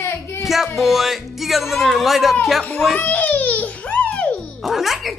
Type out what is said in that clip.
Cat boy, you got another light up cat boy? Hey, hey! Oh, I'm not your